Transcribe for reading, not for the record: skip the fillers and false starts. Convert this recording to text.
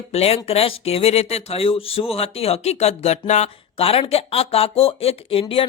Plane crash કેવી રીતે થયું, શું હતી હકીકત ઘટના? કારણ કે આ કાકો એક ઇન્ડિયન.